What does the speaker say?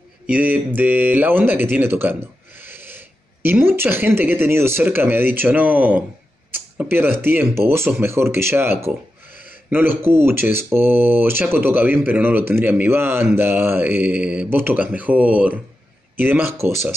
Y de la onda que tiene tocando. Y mucha gente que he tenido cerca me ha dicho: no, no pierdas tiempo, vos sos mejor que Jaco, no lo escuches, o Jaco toca bien pero no lo tendría en mi banda, vos tocas mejor, y demás cosas.